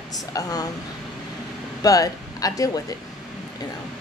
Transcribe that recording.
But I deal with it, you know.